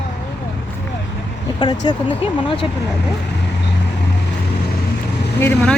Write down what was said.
ఇక్కడ వచ్చే కొందుకి మునగ చెట్టు ఉన్నది. ఇది మునగ.